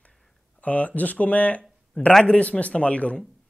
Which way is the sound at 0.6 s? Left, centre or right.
Left.